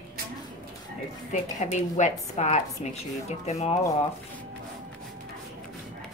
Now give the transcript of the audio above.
No thick, heavy, wet spots. Make sure you get them all off.